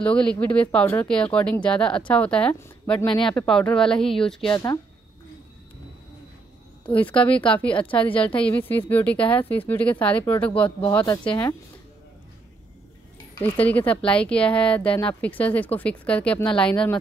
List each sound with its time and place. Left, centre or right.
0.0 s speech: centre
4.5 s speech: centre
7.2 s speech: centre
13.3 s speech: centre